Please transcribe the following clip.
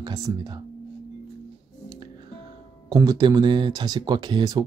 같습니다. 공부 때문에 자식과 계속